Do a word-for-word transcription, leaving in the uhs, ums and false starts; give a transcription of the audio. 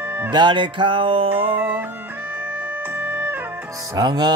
誰かを探。